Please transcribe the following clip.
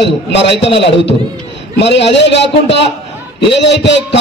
మా రైతన్నలు అడుగుతారు. మరి అదే కాకుండా ఏదైతే